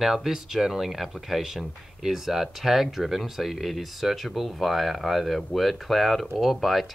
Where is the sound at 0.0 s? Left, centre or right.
Centre.